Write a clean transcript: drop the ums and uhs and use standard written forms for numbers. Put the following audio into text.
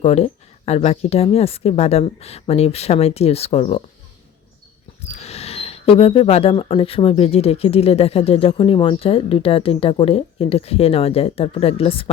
করে, আর বাকিটা আমি আজকে বাদাম মানে সেমাইতে ইউজ করব। এভাবে বাদাম অনেক সময় ভেজে রেখে দিলে দেখা যায় যখনই মন চায় দুইটা তিনটা করে কিন্তু খেয়ে নেওয়া যায়। তারপর এক গ্লাস।